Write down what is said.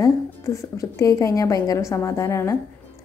ഇത് വൃത്തിയായി കഴിഞ്ഞാൽ ഭയങ്കര സമാധാനമാണ്.